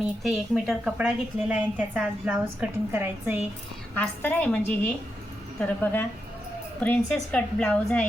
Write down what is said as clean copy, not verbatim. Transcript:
इथे 1 मीटर कपडा घेतलेला आहे आणि त्याचा आज ब्लाऊज कटिंग करायचं आहे. अस्तर आहे म्हणजे हे. तर बघा, princess cut blouse आहे.